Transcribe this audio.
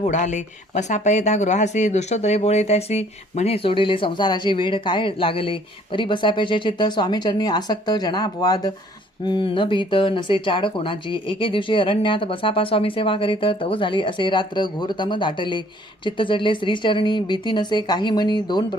बुडाले. बसापा येता गृहासी दुष्टोत्तरे बोळे त्यासी, म्हणे सोडिले संसाराची वेड काय लागले. परी बसाप्याचे चित्त स्वामीचरणी आसक्त, जना अपवाद न भीत नसे चाड कोणाची. एके दिवशी अरण्यात बसापा स्वामी सेवा करीत, तव झाली असे रात्र घोरतम दाटले. चित्त जडले श्रीचरणी, भीती नसे काही मनी. दोन.